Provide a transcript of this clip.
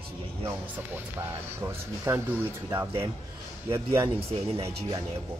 So yɛhia wɔn support paa because we can't do it without them. Yɛbia nim sɛ yɛne Nigeria na ɛbɔ.